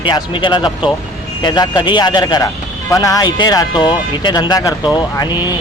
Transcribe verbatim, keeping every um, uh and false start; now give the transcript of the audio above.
अस्मितेला जपतो, त्याचा कधीही आदर करा. पण हा इथे राहतो, इथे धंदा करतो आणि.